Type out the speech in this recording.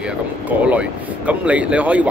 嘅，咁嗰類，咁你可以。